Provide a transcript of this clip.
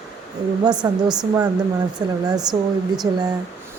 ரொம்ப சந்தோஷமாக இருந்து மனசளவில். ஸோ எப்படி சொல்ல.